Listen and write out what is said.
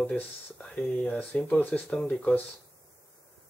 This a simple system because